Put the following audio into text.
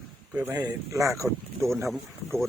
เพื่อไม่ให้รากเขาโดนทำโดน